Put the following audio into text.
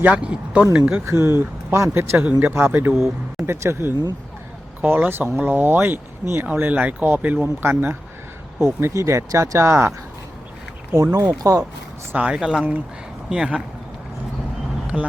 ยักษ์อีกต้นหนึ่งก็คือว่านเพชรหึงเดี๋ยวพาไปดูว่านเพชรหึง กอละ200นี่เอาหลายๆกอไปรวมกันนะ ปลูกในที่แดดจ้าๆโอโน่ก็สายกำลังเนี่ยฮะ กำลัง